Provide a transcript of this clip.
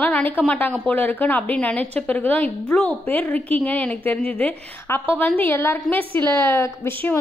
நினைக்க மாட்டாங்க போல இருக்குன்னு அப்படின்னு நினச்ச பிறகு தான் இவ்வளோ பேர் இருக்கீங்கன்னு எனக்கு தெரிஞ்சுது. அப்போ வந்து எல்லாருக்குமே சில விஷயம்.